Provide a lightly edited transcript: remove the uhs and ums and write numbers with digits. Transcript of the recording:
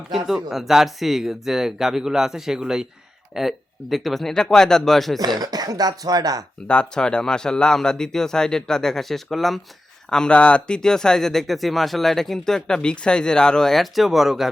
কিন্তু জার্সি যে গাভীগুলো আছে সেগুলোই দেখতে পাচ্ছেন। এটা কয় দাঁত বয়স হয়েছে? দাঁত 6টা। দাঁত 6টা মাশাল্লাহ। আমরা দ্বিতীয় সাইডেরটা দেখা শেষ করলাম, আমরা তৃতীয় সাইজে দেখতেছি মাশাল্লাহ। এটা কিন্তু একটা বিগ সাইজের, আরো এর চেয়েও বড় গাভী।